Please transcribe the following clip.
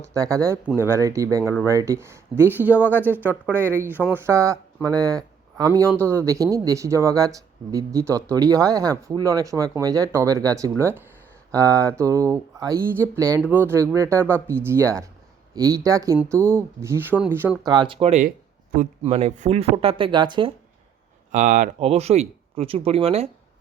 দেখা যায়, Pune variety, Bangalore variety. দেশি জবা গাছের চট করে এই সমস্যা মানে আমি অন্তত দেখিনি। দেশি জবা গাছ বৃদ্ধি তত্তরই হয়, হ্যাঁ, ফুল অনেক সময় কমে যায় টবের গাছগুলোয়। তো এই যে plant growth regulator বা পিজিআর, এইটা কিন্তু ভীষণ ভীষণ কাজ করে মানে ফুল ফোটাতে গাছে, আর অবশ্যই প্রচুর পরিমাণে।